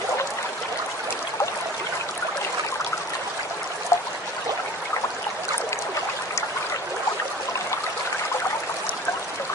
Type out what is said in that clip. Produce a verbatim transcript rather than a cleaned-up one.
(no speech)